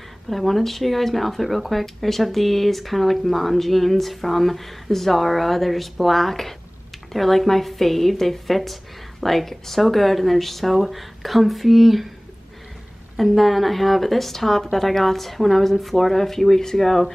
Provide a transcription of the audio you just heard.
But I wanted to show you guys my outfit real quick. I just have these kind of like mom jeans from Zara. They're just black. They're like my fave. They fit like so good and they're just so comfy. And then I have this top that I got when I was in Florida a few weeks ago.